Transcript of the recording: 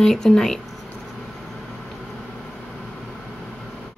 The night.